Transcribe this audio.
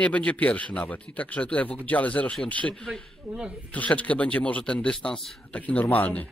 Nie będzie pierwszy nawet. I także tutaj w oddziale 063 troszeczkę będzie może ten dystans taki normalny.